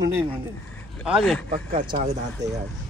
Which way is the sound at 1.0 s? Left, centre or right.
Centre.